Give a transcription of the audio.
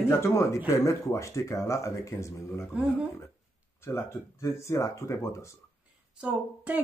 Egzakteman, li pèmèt ke w achte kay la avèk 15 000 dola kòm down payment. Se la tout enpòtans la. So, thank.